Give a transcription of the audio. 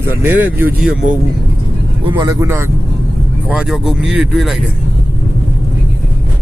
ဆိုနဲတဲ့မြို့ကြီးရမဟုတ်ဘူး။ဟိုမှာလည်းခုနကမ္ဘာကျော်ကုမ္ပဏီတွေတွေ့လိုက်တယ်။